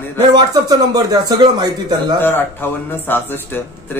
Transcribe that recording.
नाही, व्हॉट्सअपचा नंबर द्या, सगळं माहिती त्यांना. 705866.